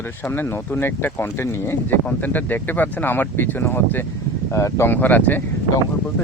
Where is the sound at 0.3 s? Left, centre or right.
Left.